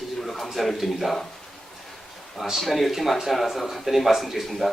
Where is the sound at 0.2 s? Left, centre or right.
Centre.